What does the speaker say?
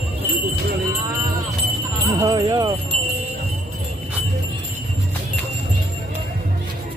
Oh yo.